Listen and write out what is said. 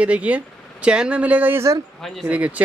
ये देखिए चैन में मिलेगा ये सर। हाँ जी। ये देखिए।